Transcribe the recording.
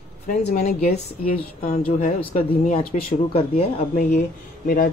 Friends, मैंने gas ये जो है उसका धीमी आंच पे शुरू कर दिया है। अब मैं ये मेरा